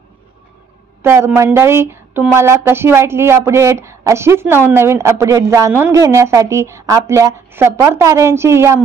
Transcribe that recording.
तर मंडळी, तुम्हाला कशी वाटली अपडेट? अशीच नवनवीन अपडेट जाणून घेण्यासाठी आपल्या सफर ताऱ्यांची या.